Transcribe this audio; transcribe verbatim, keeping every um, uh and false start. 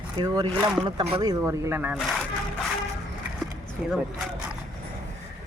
இது ஒரு கிலோ முந்நூற்றம்பது, இது ஒரு கிலோ நானூறு. இது.